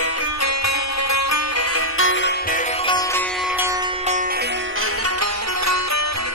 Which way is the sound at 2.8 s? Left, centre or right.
Centre.